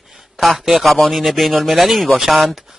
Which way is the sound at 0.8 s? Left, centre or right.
Centre.